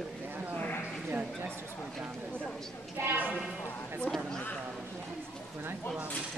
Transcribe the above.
Yeah, Dexter's really dominant. That's part of my problem. When I go out with